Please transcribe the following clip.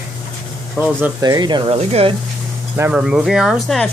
Close up there. You're doing really good. Remember, move your arms naturally.